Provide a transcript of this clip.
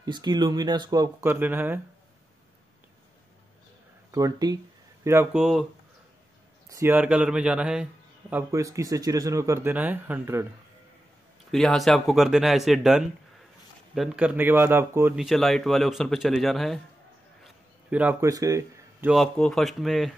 इसकी लुमिनेंस को आपको कर लेना है 20। फिर आपको CR colour में जाना है, आपको इसकी सेचुरेशन को कर देना है 100। फिर यहाँ से आपको कर देना है ऐसे डन। डन करने के बाद आपको नीचे लाइट वाले ऑप्शन पर चले जाना है। फिर आपको इसके जो आपको फर्स्ट में